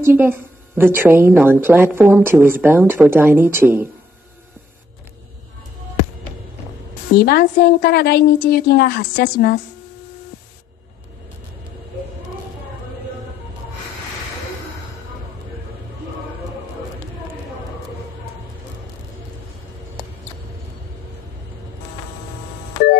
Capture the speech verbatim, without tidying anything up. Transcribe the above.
きです。 The train on platform two is bound for Dainichi. にばん線から大日行きが発車します。